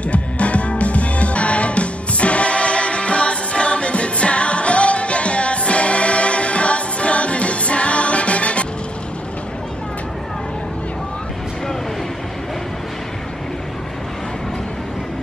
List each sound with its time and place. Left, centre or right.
0.1 s music: left